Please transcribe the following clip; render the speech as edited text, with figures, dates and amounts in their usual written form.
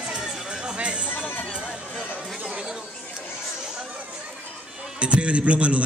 Entrega el diploma a los